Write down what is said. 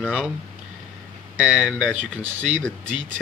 And as you can see, the detail.